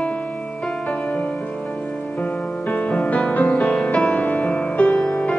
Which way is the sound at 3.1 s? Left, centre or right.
Left.